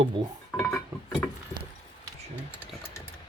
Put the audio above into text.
Скобу. Так.